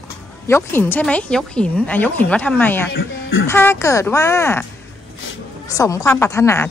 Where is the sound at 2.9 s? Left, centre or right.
Left.